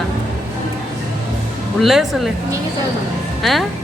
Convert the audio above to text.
உள்ளே சொல்லு. நீங்கள் சொல்லுங்க. ஆ.